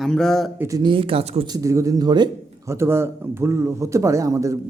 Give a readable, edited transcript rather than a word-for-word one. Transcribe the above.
আমরা এটি নিয়েই কাজ করছি দীর্ঘদিন ধরে, হয়তোবা ভুল হতে পারে আমাদের।